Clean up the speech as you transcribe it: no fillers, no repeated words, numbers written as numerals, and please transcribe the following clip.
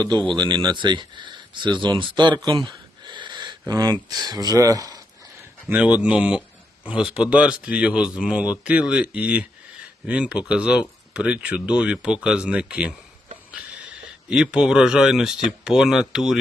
Задоволений на цей сезон Старком. От, вже не в одному господарстві його змолотили, і він показав причудові показники. І по врожайності, по натурі.